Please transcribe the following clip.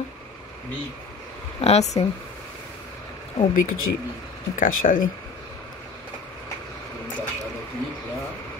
Bico. Ah, sim. O bico de encaixar ali. Vou encaixado aqui pra...